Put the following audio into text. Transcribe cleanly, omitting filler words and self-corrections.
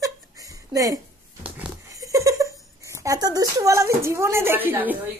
নে, এত দুষ্টু বল আমি জীবনে দেখিনি।